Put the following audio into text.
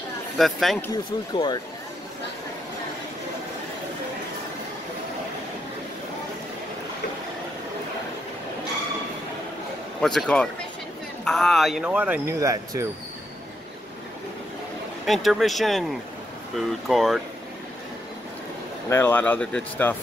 The Thank You Food Court. What's it called? Ah, you know what? I knew that too. Intermission Food Court. And they had a lot of other good stuff.